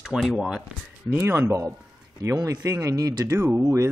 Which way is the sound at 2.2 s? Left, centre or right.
Right.